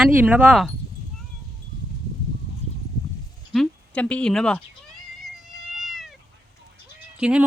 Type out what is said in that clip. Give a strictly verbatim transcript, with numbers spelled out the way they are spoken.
อันอิ่มแล้วบ่ หึจำปีอิ่มแล้วบ่ กินให้หมด